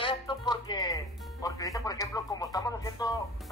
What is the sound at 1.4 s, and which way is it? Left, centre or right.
Speech, centre.